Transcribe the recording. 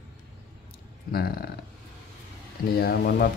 Nah, ini ya, mohon maaf.